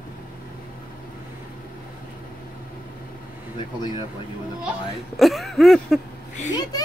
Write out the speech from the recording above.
He's like holding it up like it was a prize.